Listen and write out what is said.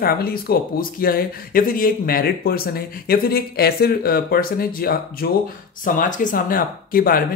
Family इसको oppose किया है, या फिर ये एक मैरिड पर्सन है, या फिर एक ऐसे पर्सन है जो समाज के सामने आपके बारे में।